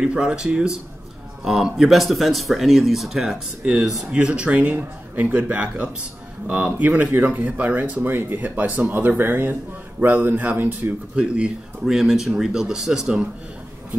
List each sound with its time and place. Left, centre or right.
0.0 s speech: centre
3.6 s speech: centre
11.3 s speech: centre
11.9 s speech: centre